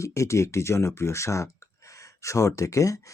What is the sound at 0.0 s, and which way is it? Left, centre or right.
Speech, left.